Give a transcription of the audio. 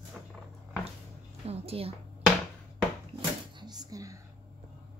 Oh dear. I'm just gonna.